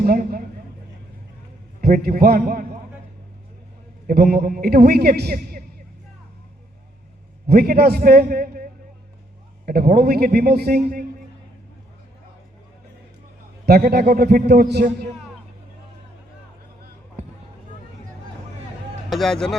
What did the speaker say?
21 এবং এটা wicket, wicket আসবে, এটা বড় উইকেট বিমল সিং, তাকে ডাকআউটে ফিরতে হচ্ছে। আছে না।